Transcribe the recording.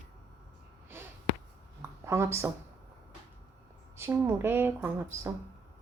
광합성. 식물의 광합성.